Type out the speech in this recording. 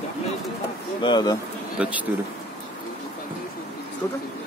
Да, Т4. Сколько?